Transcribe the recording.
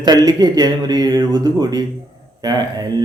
തള്ളിക്കയറ്റിയാലും ഒരു 70 കോടി.